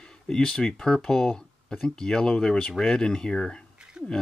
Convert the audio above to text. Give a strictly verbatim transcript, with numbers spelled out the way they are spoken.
It used to be purple, I think yellow, there was red in here.